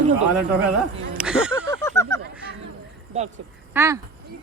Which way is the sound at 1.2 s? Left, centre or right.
Centre.